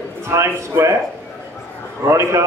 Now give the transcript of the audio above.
Times Square. Veronica.